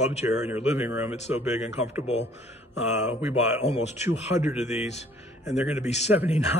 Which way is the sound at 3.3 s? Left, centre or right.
Left.